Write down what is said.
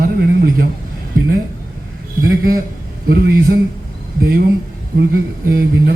ആരെ വേണമെങ്കിലും വിളിക്കാം. പിന്നെ ഇതിനൊക്കെ ഒരു റീസൺ ദൈവം ഇവൾക്ക് വിന്നർ.